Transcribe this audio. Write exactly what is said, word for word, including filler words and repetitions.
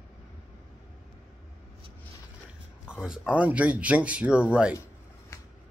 Because Andre Jinks, you're right.